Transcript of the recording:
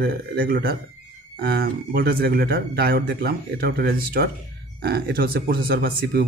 Regulator, voltage regulator, diode দেখলাম, এটা একটা রেজিস্টার, এটা হচ্ছে প্রসেসর বা সিপিইউ।